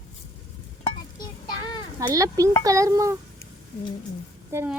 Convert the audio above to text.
நல்லா பிங்க் கலருமா. சரிங்க.